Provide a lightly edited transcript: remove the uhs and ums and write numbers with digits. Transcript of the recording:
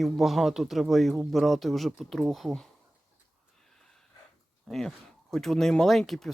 Багато, треба їх убирати вже потроху. І хоч вони і маленькі,